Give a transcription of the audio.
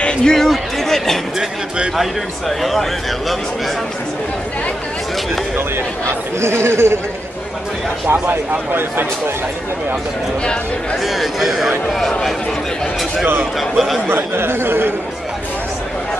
You dig it? Digging it, baby. How you doing, sir? You all right? I love it, man. Yeah. Let's go. Boom, right there.